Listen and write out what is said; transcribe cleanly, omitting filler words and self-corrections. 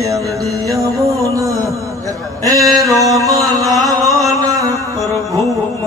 મેલડી આવો ન, એ રોમ લાવો ન પ્રભુ.